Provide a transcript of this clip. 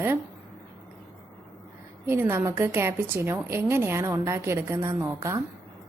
ഇനി നമുക്ക് കാപ്പിച്ചിനോ എങ്ങനെയാണ് ഉണ്ടാക്കിയെടുക്കുന്നതെന്ന് നോക്കാം.